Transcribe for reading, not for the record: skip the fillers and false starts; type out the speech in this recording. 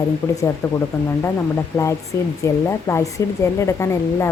കാര്യം കൂടി ചേർത്ത് കൊടുക്കുന്നുണ്ട്. നമ്മുടെ flaxseed gel. Flaxseed gel എടുക്കാൻ.